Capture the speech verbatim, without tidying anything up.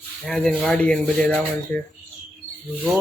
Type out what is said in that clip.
ત્યાં જઈને વાડીએ ને બધે જવાનું છે. જો.